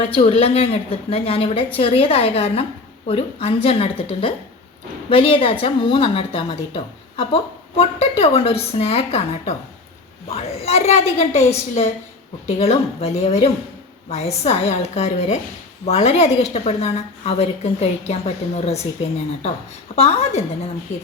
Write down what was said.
കുറച്ച് ഉരുളൻകിഴങ്ങ് എടുത്തിട്ടുണ്ട്. ഞാനിവിടെ ചെറിയതായ കാരണം ഒരു 5 എണ്ണം എടുത്തിട്ടുണ്ട്. വലിയതാച്ചാൽ 3 എണ്ണം എടുത്താൽ മതി കേട്ടോ. അപ്പോൾ പൊട്ടറ്റോ കൊണ്ടൊരു സ്നാക്കാണ് കേട്ടോ. വളരെയധികം ടേസ്റ്റിൽ കുട്ടികളും വലിയവരും വയസ്സായ ആൾക്കാർ വരെ വളരെയധികം ഇഷ്ടപ്പെടുന്നതാണ്. അവർക്കും കഴിക്കാൻ പറ്റുന്ന ഒരു റെസിപ്പി തന്നെയാണ് കേട്ടോ. അപ്പോൾ ആദ്യം തന്നെ നമുക്ക്